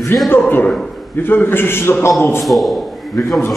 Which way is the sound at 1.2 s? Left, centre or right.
Left.